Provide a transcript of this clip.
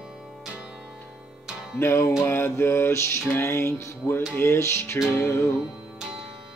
No other strength is true.